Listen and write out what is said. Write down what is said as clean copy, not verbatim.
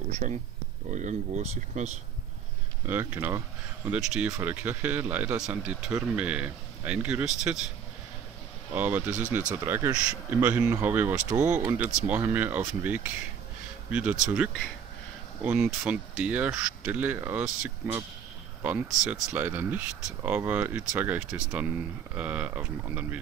Anschauen. Da irgendwo sieht man's. Ja, genau. Und jetzt stehe ich vor der Kirche. Leider sind die Türme eingerüstet. Aber das ist nicht so tragisch. Immerhin habe ich was da und jetzt mache ich mich auf den Weg wieder zurück. Und von der Stelle aus sieht man Banz jetzt leider nicht, aber ich zeige euch das dann auf einem anderen Video.